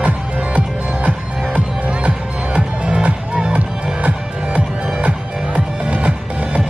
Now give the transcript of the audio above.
(no speech)